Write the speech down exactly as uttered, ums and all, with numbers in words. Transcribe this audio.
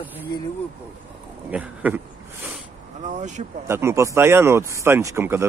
Еле выпал. Она вообще Так мы постоянно вот с Танчиком, когда